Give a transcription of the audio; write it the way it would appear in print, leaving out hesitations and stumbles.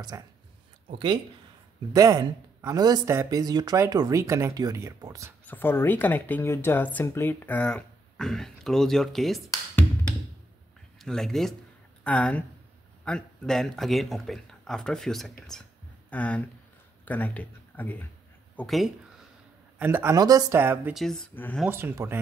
Okay, then another step is you try to reconnect your earpods. So for reconnecting, you just simply close your case like this and then again open after a few seconds and connect it again. Okay, and another step which is most important.